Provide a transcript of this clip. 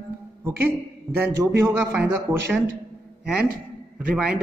Okay, then जो भी होगा find the quotient and remainder.